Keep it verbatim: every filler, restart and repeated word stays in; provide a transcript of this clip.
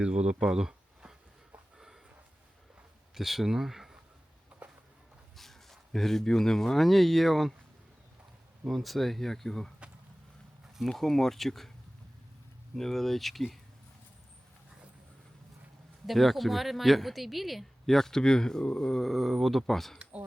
Від водопаду. Тишина. Грибів нема. А ні, є вон. Вон цей, як його. Мухоморчик невеличкий. Де Як тобі? Я- мухомори мають бути і білі? Як тобі е, водопад?